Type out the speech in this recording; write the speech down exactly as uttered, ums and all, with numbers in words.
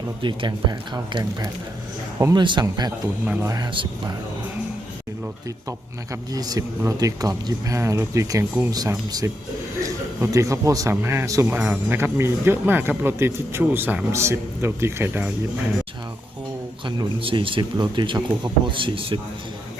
โรตีแกงแพะข้าวแกงแพะ ผมเลยสั่งแพะตุ๋นมา ร้อยห้าสิบ บาท โรตีตบนะครับ ยี่สิบ โรตีกรอบ ยี่สิบห้า โรตีแกงกุ้ง สามสิบ โรตีข้าวโพด สามสิบห้า สุ่มอ่างนะครับ มีเยอะมากครับ โรตีทิชชู่ สามสิบ โรตีไข่ดาว ยี่สิบห้า charcoal ขนุน สี่สิบ โรตี charcoal ข้าวโพด สี่สิบ